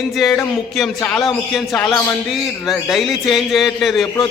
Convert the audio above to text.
చేయడం ముఖ్యం, చాలా ముఖ్యం. చాలా మంది డైలీ చేంజ్ చేయట్లేదు, ఎప్పుడో.